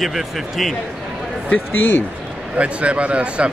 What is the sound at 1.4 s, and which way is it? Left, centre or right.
Speech, left.